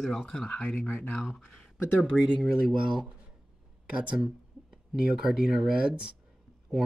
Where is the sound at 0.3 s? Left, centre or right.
Centre.